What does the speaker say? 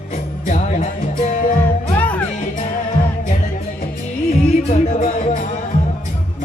ಬ್ಯಾಡಂತ ಬಿಟ್ಟೇನ ಗೆಳತಿ ಬಡವನ.